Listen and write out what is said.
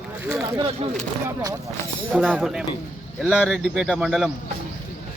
ఎల్లారెడ్డిపేట మండలం.